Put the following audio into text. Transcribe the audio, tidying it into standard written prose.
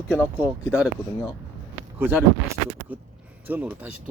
놓고 기다렸거든요. 그 자리로 다시 그 전으로 다시.